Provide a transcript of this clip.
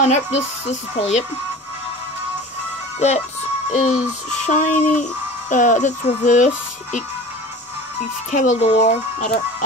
Oh, nope, this is probably it. That is shiny, that's reverse Excalibar. I don't.